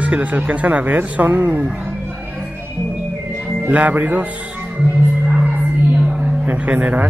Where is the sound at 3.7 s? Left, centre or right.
Right.